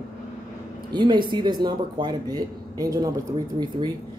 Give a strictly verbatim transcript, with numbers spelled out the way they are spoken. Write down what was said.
You may see this number quite a bit, angel number three three three.